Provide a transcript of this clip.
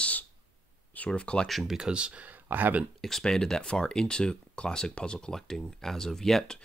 Sort of collection because I haven't expanded that far into classic puzzle collecting as of yet.